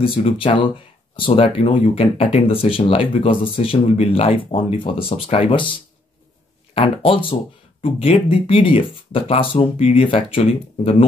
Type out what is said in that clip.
This YouTube channel so that you can attend the session live, because the session will be live only for the subscribers. And also to get the PDF, the classroom PDF actually, the